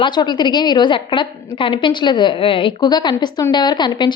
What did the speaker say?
చోట్ల తిరిగి ఈరోజు ఎక్కడ కనిపించలేదు. ఎక్కువగా కనిపిస్తుండేవారు కనిపించలేదు.